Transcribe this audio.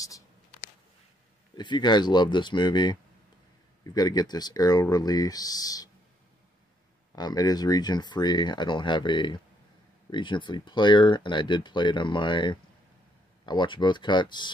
If you guys love this movie, you've got to get this Arrow release. It is region free. I don't have a region free player, and I did play it on my... I watched both cuts.